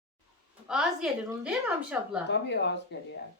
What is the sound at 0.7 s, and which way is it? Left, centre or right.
A woman's voice, centre.